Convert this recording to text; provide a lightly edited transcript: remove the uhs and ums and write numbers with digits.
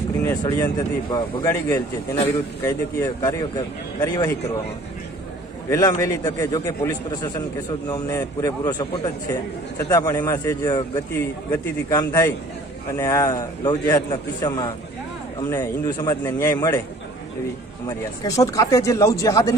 છોકરીને ષડયંત્રથી ભગાડી ગયેલ છે, તેના વિરુદ્ધ કાયદાકીય કાર્યવાહી કરવામાં વહેલામાં વહેલી તકે. જો કે પોલીસ પ્રશાસન કેશોદનો અમને પૂરેપૂરો સપોર્ટ જ છે, છતાં પણ એમાં સેજ ગતિથી કામ થાય અને આ લવ જેહાદના કિસ્સામાં અમને હિન્દુ સમાજને ન્યાય મળે એવી અમારી આશા. કેશોદ ખાતે જે લવ જેહાદની